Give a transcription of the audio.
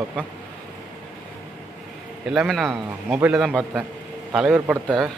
பார்ப்பேன். எல்லாமே நான் மொபைலில் தான் பார்த்தேன். தலைவர் படத்தை.